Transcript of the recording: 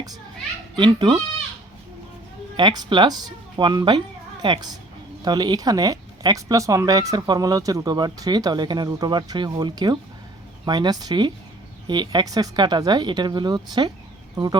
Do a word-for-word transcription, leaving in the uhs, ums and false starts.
Into x plus one by x। তাহলে এখানে x plus one by এক্সের formula হচ্ছে root over three. তাহলে এখানে root over three whole cube minus three, এই x x কাটা যায়, এটার ভ্যালু হচ্ছে রুট।